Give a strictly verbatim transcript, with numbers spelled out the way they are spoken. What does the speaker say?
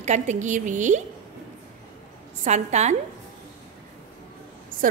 Ikan tenggiri, santan.